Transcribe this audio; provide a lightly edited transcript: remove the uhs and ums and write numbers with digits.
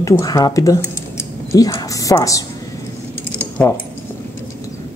Muito rápida e fácil. Ó.